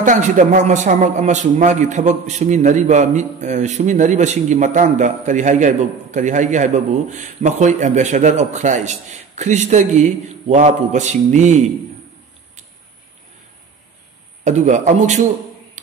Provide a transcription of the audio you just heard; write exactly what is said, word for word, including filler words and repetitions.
ꯃꯇꯥꯡꯁꯤꯗ ꯃꯍꯥꯛ ꯃꯁꯥꯃꯛ ꯑꯃꯁꯨꯡ ꯃꯥꯒꯤ ꯊꯕꯛ ꯁꯨꯃꯤꯟꯅꯔꯤꯕ ꯃꯤ ꯁꯨꯃꯤꯟꯅꯔꯤꯕꯁꯤꯡꯒꯤ ꯃꯇꯥꯡꯗ ꯀꯔꯤ ꯍꯥꯏꯒꯦ ꯍꯥꯏꯕ ꯀꯔꯤ ꯍꯥꯏꯒꯦ ꯍꯥꯏꯕꯕꯨ ꯃꯈꯣꯏ ꯑꯦꯝꯕꯦꯁꯦꯗꯔ ꯑꯣꯐ ꯈ꯭ꯔꯥꯏꯁ, ꯈ꯭ꯔꯤꯁꯇꯒꯤ ꯋꯥ ꯄꯨꯕꯁꯤꯡꯅꯤ꯫ ꯑꯗꯨꯒ ꯑꯃꯨꯛꯁꯨ।